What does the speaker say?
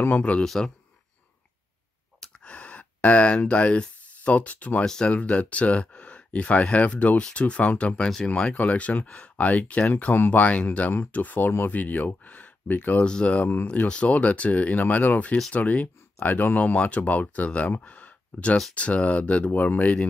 German producer. And I thought to myself that if I have those two fountain pens in my collection, I can combine them to form a video, because you saw that in a matter of history, I don't know much about them, just that were made in